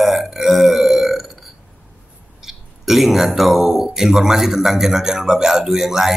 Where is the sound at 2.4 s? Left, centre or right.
Centre.